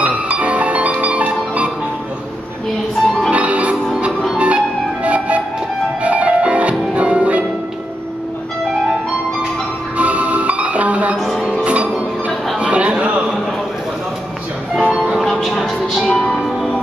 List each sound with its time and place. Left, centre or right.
0.0 s music: right
3.3 s music: right
9.9 s music: right
11.1 s music: centre
11.6 s music: right
12.5 s a sound: right
14.9 s music: right
15.1 s music: centre
16.1 s music: centre
16.3 s music: centre